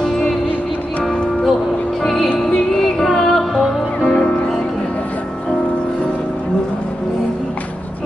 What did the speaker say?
の君が面影胸に。